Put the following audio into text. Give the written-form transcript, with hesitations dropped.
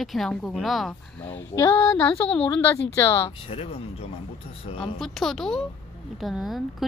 이렇게 나온 거구나. 네, 나오고. 야, 난소가 모른다 진짜. 세력은 좀 안 붙어서. 안 붙어도 일단은.